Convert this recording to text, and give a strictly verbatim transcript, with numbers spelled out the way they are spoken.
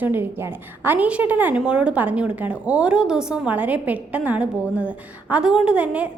ിരിക്കുകയാണ്. അനീഷേട്ടൻ അനുമോളോട് പറഞ്ഞു കൊടുക്കുകയാണ്, ഓരോ ദിവസവും വളരെ പെട്ടെന്നാണ് പോകുന്നത്, അതുകൊണ്ട് തന്നെ.